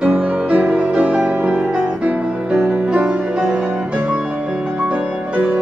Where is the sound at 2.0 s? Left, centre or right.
Right.